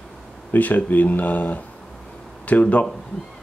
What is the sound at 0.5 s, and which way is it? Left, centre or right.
Speech, left.